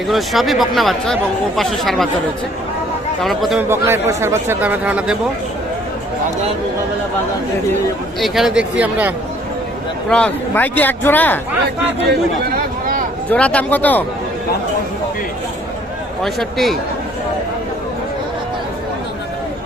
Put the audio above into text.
এগুলো সবই বকনা বাচ্চা এবং ও পাশে ষাঁড় বাচ্চা রয়েছে। তো আমরা প্রথমে বকনা, এরপর ষাঁড় বাচ্চার দামে ধারণা দেবো। এখানে দেখছি আমরা ক্রস। ভাই, কি এক জোড়া? জোড়া দাম কত? 65।